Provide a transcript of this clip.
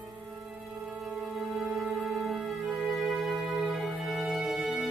(no speech)